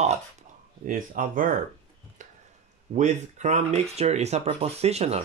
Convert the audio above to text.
Up is a verb. With crumb mixture is a prepositional.